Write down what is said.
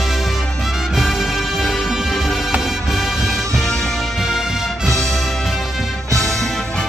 (no speech)